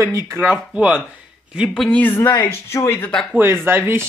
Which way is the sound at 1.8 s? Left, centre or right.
Left.